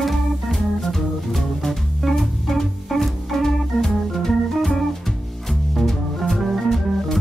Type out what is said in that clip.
(no speech)